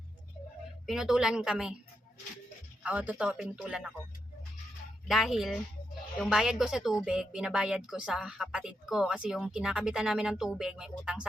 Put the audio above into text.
Pinutulan kami. Oo, totoo, pinutulan ako. Dahil yung bayad ko sa tubig, binabayad ko sa kapatid ko. Kasi yung kinakabitan namin ng tubig, may utang sa